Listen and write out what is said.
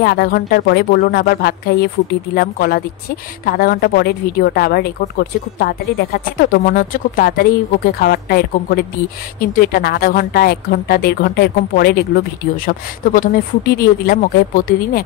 আধা ঘন্টার পরে বলুন আবার ভাত খাইয়ে ফুটিয়ে দিলাম, কলা দিচ্ছি। তো আধা ঘন্টা পরের ভিডিওটা আবার রেকর্ড করছি, খুব তাড়াতাড়ি দেখাচ্ছি তো মনে হচ্ছে খুব তাড়াতাড়ি ওকে খাবারটা এরকম করে দিই, কিন্তু এটা না, আধা ঘন্টা, 1 ঘন্টা, 1.5 ঘন্টা এরকম পরের এগুলো ভিডিও সব। তো প্রথমে ফুটি দিয়ে দিলাম ওকে, প্রতিদিন।